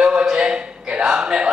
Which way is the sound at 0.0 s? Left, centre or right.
Centre.